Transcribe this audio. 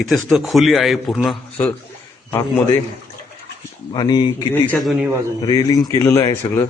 इथे सुद्धा खोली आहे पूर्ण असं आतमध्ये आणि किती दोन्ही बाजूने रेलिंग केलेलं आहे सगळं.